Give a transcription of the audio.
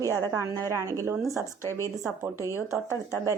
ചെയ്യാതെ കാണുന്നവരാണെങ്കിൽ ഒന്ന് സബ്സ്ക്രൈബ് ചെയ്ത് സപ്പോർട്ട് ചെയ്യൂ. തൊട്ടടുത്ത ബെൽ